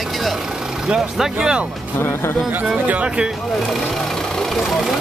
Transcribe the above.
Dankjewel. Ja, dankjewel. Dank u.